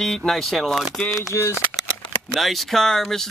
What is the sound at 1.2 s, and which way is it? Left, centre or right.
Speech, left.